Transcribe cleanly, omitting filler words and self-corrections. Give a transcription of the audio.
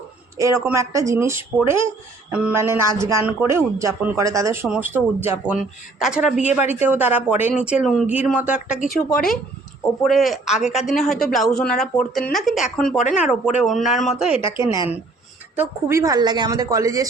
এরকম একটা জিনিস পরে মানে নাচ গান করে উদযাপন করে তাদের সমস্ত উদযাপন। তাছাড়া বিয়ে বাড়িতেও তারা পরে, নিচে লুঙ্গির মতো একটা কিছু পরে, ওপরে আগেকার দিনে হয়তো ব্লাউজ ওনারা পরতেন না, কিন্তু এখন পরেন, আর ওপরে ওড়নার মতো এটাকে নেন। তো খুবই ভালো লাগে আমাদের কলেজের।